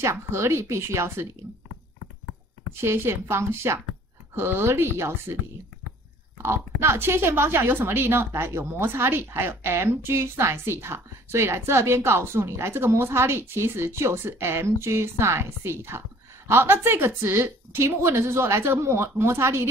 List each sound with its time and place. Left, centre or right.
0.0 s a woman's voice: right
2.7 s a woman's voice: right
6.8 s a woman's voice: right